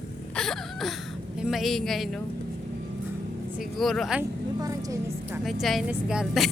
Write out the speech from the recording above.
May maingay, no? Siguro, ay, Yung parang Chinese cat. May Chinese garden.